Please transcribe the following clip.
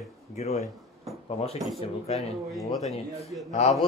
Герои. Помашите всем руками. Вот они. А вот.